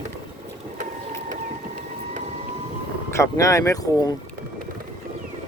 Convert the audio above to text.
ขับง่ายไม่โคง